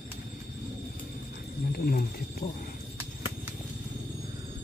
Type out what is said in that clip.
Nyob nram no thiaj pom.